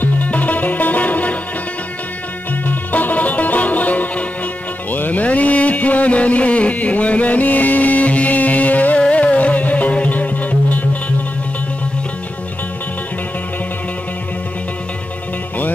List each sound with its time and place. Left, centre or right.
0.0 s music: left
2.6 s music: left